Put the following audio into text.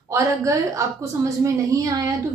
और अगर आपको समझ में नहीं आया तो।